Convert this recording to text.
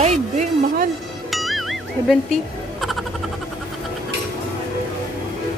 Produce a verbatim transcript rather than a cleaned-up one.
Ay, be, mahal. seventy.